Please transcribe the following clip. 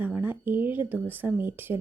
തവണ 7 ദിവസം ഏറ്റുചൊല്ലുക.